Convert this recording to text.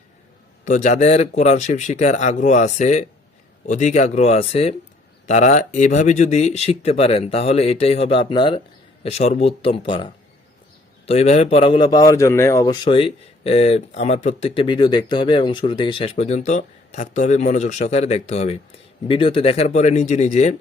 তো যাদের কোরআন শরীফ শিখার আগ্রহ আছে, অধিক আগ্রহ আছে, তারা এভাবে যদি শিখতে পারেন তাহলে এটাই হবে আপনার সর্বোত্তম পড়া। তো এইভাবে পড়াগুলো পাওয়ার জন্য অবশ্যই আমার প্রত্যেকটা ভিডিও দেখতে হবে এবং শুরু থেকে শেষ পর্যন্ত থাকতে হবে, মনোযোগ সহকারে দেখতে হবে। ভিডিওতে দেখার পরে নিজে নিজে।